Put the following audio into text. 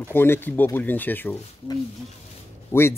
Konnen ki bò pou l vin chèche w. Wedi. Wedi.